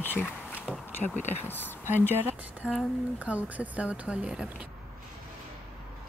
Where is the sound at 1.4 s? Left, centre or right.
Left.